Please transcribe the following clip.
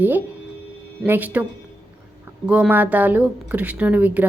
Next గోమాతలు, కృష్ణుని విగ్రహం.